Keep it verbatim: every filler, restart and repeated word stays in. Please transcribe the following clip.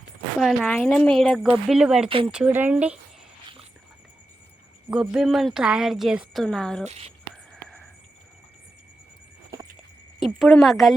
మా నాయనమ్మ ఈడ గొబ్బిళ్ళు పెడుతుంది చూడండి. గొబ్బెమ్మను తయారు చేస్తున్నారు. ఇప్పుడు మా గల్లీ.